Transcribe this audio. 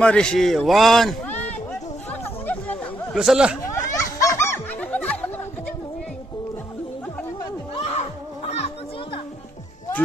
མ་རེ་ཤི། One. ལོ་ས་ལ།